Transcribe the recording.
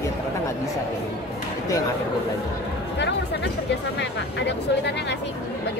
Ya ternyata nggak bisa kayak gitu. Itu yang akhirnya gue belajar. Sekarang urusannya kerjasama ya, Kak. Ada kesulitannya nggak sih bagi